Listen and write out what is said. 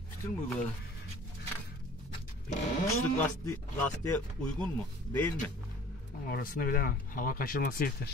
Pütür mü uyguladı? Peki bu kışlık lastiğe uygun mu? Değil mi? Ama orasını bilemem. Hava kaçırması yeter.